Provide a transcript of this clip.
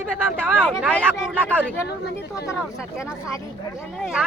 ಬೇಕಂತವ ನಳ್ಳ ಕೂಡ್ಲಾಕ ಅವ್ರಿಗೆ. ಮಂದಿ ತೋತಾರ ಅವ್ರು ಸತ್ಯನ ಸಾಲಿ.